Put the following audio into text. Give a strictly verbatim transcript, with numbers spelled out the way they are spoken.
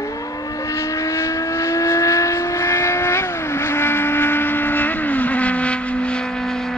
(no speech)